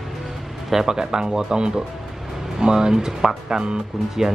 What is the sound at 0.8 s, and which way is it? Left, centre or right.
Speech, centre.